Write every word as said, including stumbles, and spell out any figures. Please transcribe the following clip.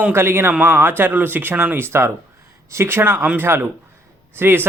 కలిగిన మా ఆచార్యులు శిక్షణను ఇస్తారు. శిక్షణ అంశాలు: శ్రీ.